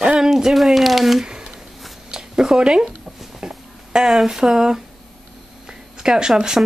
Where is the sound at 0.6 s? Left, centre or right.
Centre.